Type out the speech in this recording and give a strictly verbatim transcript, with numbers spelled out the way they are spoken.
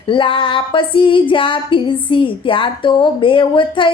લાપસી જ્યાં પીરસી ત્યાં તો બેવ થઈ.